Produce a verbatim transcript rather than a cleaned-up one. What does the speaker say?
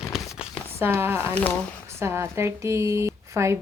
Sa ano, sa thirty-five.